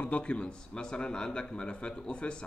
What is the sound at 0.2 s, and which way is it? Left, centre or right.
A man's voice, left.